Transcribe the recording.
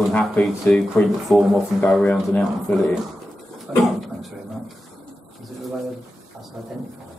Than happy to print the form off and go round and out and fill it in. Okay, thanks very much. Is there a way of us identifying?